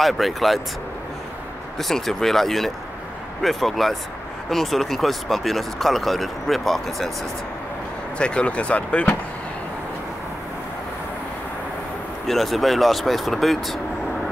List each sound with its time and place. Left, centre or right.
0.0 s speech: centre
1.8 s speech: centre
8.2 s speech: centre
12.3 s speech: centre